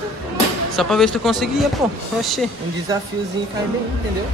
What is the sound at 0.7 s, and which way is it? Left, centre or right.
Speech, centre.